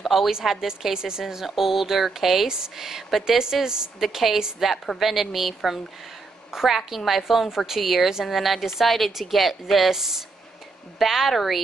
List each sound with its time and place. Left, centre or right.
0.0 s a sound: centre
0.3 s a woman's voice: centre
1.2 s speech: centre
2.4 s a woman's voice: centre
3.6 s a woman's voice: centre
4.0 s a woman's voice: centre